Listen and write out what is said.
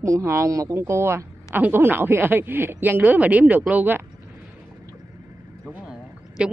Buồn hồn một con cua. Ông cố nội ơi, giăng lưới mà đếm được luôn á. Đúng rồi. Chúng.